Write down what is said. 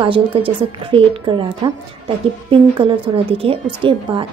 काजल का जैसा क्रिएट कर रहा था ताकि पिंक कलर थोड़ा दिखे। उसके बाद।